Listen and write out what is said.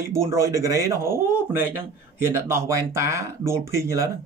400ដឺក្រេនោះ អូ ភ្នែកហ្នឹងហ៊ានតែដោះវ៉ែនតាដួលភីងឥឡូវហ្នឹង។